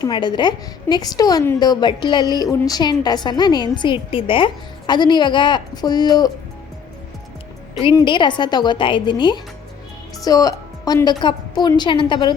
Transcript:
ಮಾಡಿದ್ರೆ ನೆಕ್ಸ್ಟು ಒಂದು ಬಟ್ಲಲ್ಲಿ ಹುಣ್ಸೆಹಣ್ಣು ರಸನ ನೆನೆಸಿ ಇಟ್ಟಿದ್ದೆ. ಅದನ್ನು ಇವಾಗ ಫುಲ್ಲು ಹಿಂಡಿ ರಸ ತಗೋತಾ ಇದ್ದೀನಿ. ಸೊ ಒಂದು ಕಪ್ಪು ಹುಣ್ಸೆಹಣ್ಣು ಅಂತ ಬರುತ್ತೆ.